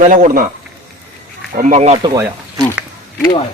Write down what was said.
ഇന്നലെ കൊടുന്ന കൊമ്പങ്ങാട്ട് പോയാ.